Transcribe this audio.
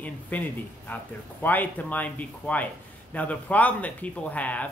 Infinity out there. Quiet the mind, be quiet. Now, the problem that people have